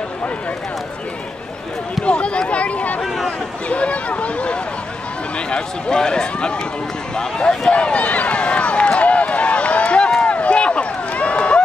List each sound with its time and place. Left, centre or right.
2.0 s speech: left
7.7 s run: left